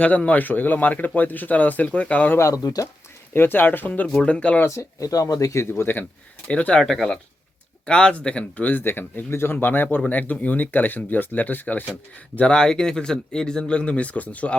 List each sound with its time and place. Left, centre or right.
0.3 s speech: left
2.4 s speech: left
3.3 s speech: left
4.6 s speech: left
5.8 s speech: left
6.5 s speech: left
6.7 s speech: centre
7.9 s speech: centre
8.6 s speech: left
12.4 s speech: centre